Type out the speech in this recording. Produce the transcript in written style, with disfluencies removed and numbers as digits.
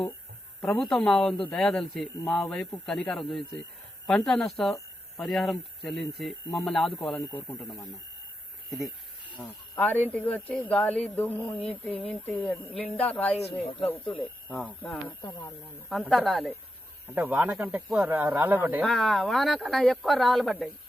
ప్రభుత్వం మా వంతు దయదలిచి మా వైపు కనికరం చూపించి పంట నష్ట పరిహారం చెల్లించి మమ్మల్ని ఆదుకోవాలని కోరుకుంటున్నాం అన్న. ఇది 6ంటికి వచ్చి గాలి దుమ్ము ఇంటి ఇంటి నిండా రాయి రౌతులే, అంతా రాలే. అంటే వాన కంటే ఎక్కువ రాళ్ళ పడ్డాయి. వాన కన్నా ఎక్కువ రాళ్ళు పడ్డాయి.